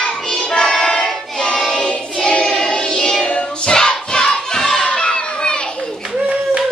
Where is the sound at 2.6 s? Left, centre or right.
Centre.